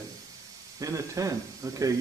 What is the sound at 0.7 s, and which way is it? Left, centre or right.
Speech, centre.